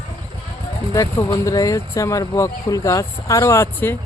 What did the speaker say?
দেখো বন্ধুরা, এই হচ্ছে আমার বকফুল গাছ, আরও আছে।